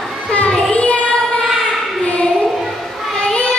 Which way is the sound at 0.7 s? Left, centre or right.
Left.